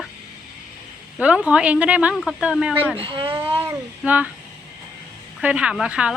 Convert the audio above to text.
เดี๋ยวต้องพอเองก็ได้มั้งคอปเตอร์แม่ มัน ว่า แพง เหรอเคยถามราคา